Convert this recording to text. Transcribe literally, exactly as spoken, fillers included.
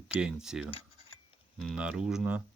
Штукенцію. Наружна.